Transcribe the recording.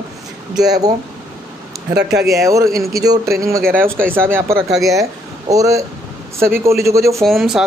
जो है वो रखा गया है और इनकी जो ट्रेनिंग वगैरह है उसका हिसाब यहाँ पर रखा गया है। और सभी कॉलेजों को जो फॉर्म 7।